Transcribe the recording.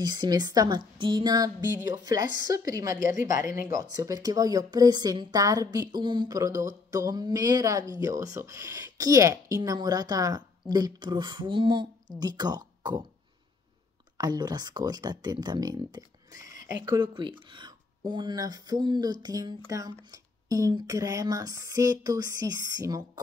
Stamattina video flash prima di arrivare in negozio perché voglio presentarvi un prodotto meraviglioso. Chi è innamorata del profumo di cocco? Allora ascolta attentamente. Eccolo qui, un fondotinta in crema setosissimo.